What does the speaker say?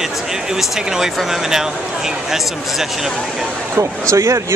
It was taken away from him, and now he has some possession of it again. Cool. So you